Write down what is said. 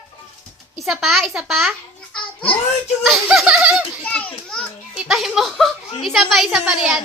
Isa pa, isa pa. Itay mo. Isa pa, isa pa riyan.